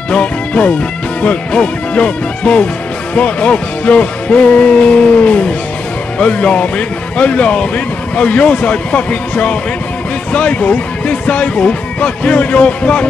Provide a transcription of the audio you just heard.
Not cool. Put off your smalls. Put off your balls. Alarming, alarming. Oh, you're so fucking charming. Disabled, disabled. Fuck you and your fucking.